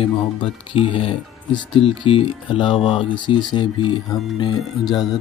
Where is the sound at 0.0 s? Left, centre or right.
Centre.